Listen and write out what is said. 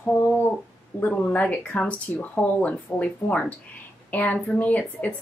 Whole little nugget comes to you whole and fully formed. And for me, it's